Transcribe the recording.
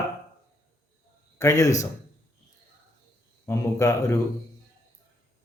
കഴിഞ്ഞ ദിവസം മമ്മൂക്ക ഒരു